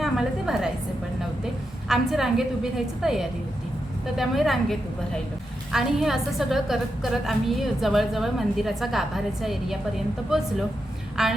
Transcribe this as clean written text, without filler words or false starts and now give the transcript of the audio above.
आम्हाला ते भरायचे पण नव्हते. आमची रांगेत उभी राहायची तयारी होती, तर त्यामुळे रांगेत उभं राहिलो. आणि हे असं सगळं करत करत आम्ही जवळजवळ मंदिराचा गाभाऱ्याच्या एरियापर्यंत पोचलो. आणि